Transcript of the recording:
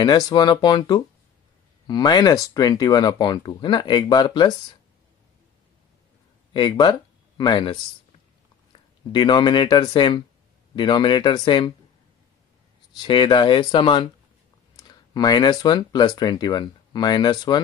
-1 upon 2 minus 21 upon 2, है ना? एक बार प्लस, एक बार minus. Denominator same, denominator same, छेद आहे समान. -1 plus 21, -1.